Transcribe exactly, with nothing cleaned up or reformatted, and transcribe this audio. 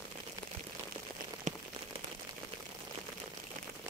(no speech)